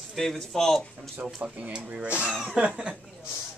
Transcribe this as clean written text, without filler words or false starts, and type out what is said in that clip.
David's fault. I'm so fucking angry right now.